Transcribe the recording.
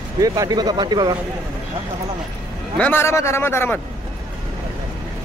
हे पाठी बघा, पाठी बघा. मॅम, आरामात, आरामात, आरामात.